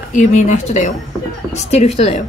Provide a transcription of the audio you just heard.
有名な人だよ。知ってる人だよ。